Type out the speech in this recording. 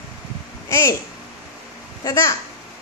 哎，大大。